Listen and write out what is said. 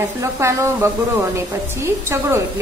શું લખવાનો? બગડો અને પછી છગડો એટલે.